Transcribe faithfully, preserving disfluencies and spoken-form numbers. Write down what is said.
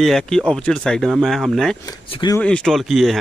ये है कि अपोजिट साइड में हमने स्क्रू इंस्टॉल किए हैं।